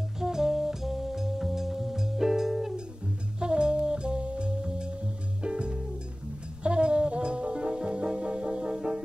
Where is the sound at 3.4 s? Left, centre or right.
Right.